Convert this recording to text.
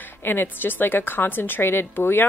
And it's just like a concentrated bouillon.